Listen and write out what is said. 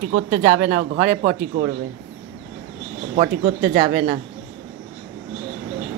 করতে যাবে না, ও ঘরে পটি করবে, পটি করতে যাবে না।